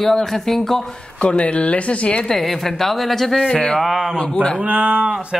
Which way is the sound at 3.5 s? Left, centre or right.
Left.